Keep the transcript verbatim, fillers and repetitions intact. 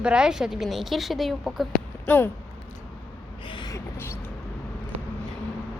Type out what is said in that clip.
Вибираєш, я тобі найгірший даю поки. Ну.